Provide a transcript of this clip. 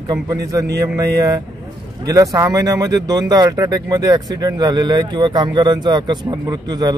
कंपनीचा नियम नाही आहे. गेल्या 6 महिन्यामध्ये दोनदा अल्ट्राटेकमध्ये ॲक्सिडेंट झालेला आहे किंवा कामगारांचा अकस्मात मृत्यू झाला.